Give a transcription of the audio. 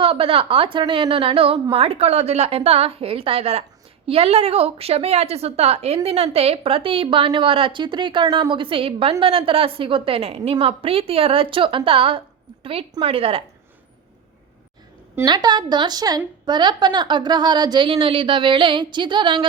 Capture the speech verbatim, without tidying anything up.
ಹಬ್ಬದ ಆಚರಣೆಯನ್ನು ನಾನು ಮಾಡಿಕೊಳ್ಳೋದಿಲ್ಲ ಅಂತ ಹೇಳ್ತಾ ಇದ್ದಾರೆ. ಎಲ್ಲರಿಗೂ ಕ್ಷಮೆಯಾಚಿಸುತ್ತಾ ಎಂದಿನಂತೆ ಪ್ರತಿ ಭಾನುವಾರ ಚಿತ್ರೀಕರಣ ಮುಗಿಸಿ ಬಂದ ನಂತರ ಸಿಗುತ್ತೇನೆ, ನಿಮ್ಮ ಪ್ರೀತಿಯ ರಚ್ಚು ಅಂತ ಟ್ವೀಟ್ ಮಾಡಿದ್ದಾರೆ. ನಟ ದರ್ಶನ್ ಪರಪ್ಪನ ಅಗ್ರಹಾರ ಜೈಲಿನಲ್ಲಿದ್ದ ವೇಳೆ ಚಿತ್ರರಂಗ.